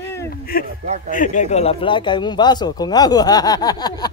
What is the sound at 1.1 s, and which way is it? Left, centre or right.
Speech, left.